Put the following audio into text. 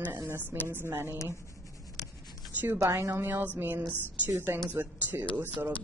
And this means many. Two binomials means two things with two, so it'll